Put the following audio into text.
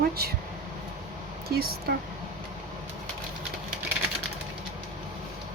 Тісто.